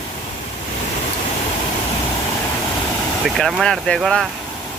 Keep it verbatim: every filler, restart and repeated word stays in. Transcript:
തൃക്കടമ്മ അടുത്തേക്കോടാ.